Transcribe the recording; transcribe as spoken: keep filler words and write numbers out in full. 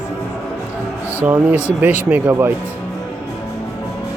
Saniyesi beş megabayt.